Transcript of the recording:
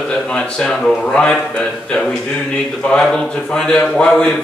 That might sound all right, but we do need the Bible to find out why we've